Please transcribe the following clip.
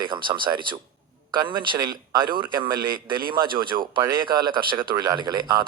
അദ്ദേഹം സംസാരിച്ചു. കൺവെൻഷനിൽ അരൂർ MLA Daleema Jojo പഴയകാല കർഷക തൊഴിലാളികളെ.